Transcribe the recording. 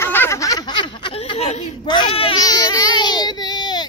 Happy birthday, I did it!